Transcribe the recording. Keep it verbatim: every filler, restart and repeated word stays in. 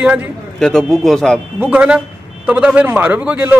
हाँ जी। ते तो बुगो साहब। बुग है ना, तो बता फिर मारो भी कोई गेलो।